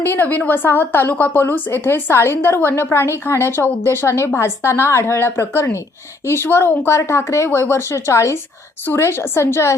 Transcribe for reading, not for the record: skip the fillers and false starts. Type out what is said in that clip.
नवीन वसाहत, तालुका पलूस येथे साळिंदर वन्यप्राणी खाण्याच्या उद्देशाने भाजताना आढळल्याप्रकरणी ईश्वर ओंकार ठाकरे, वयवर्ष 40, सुरेश संजय.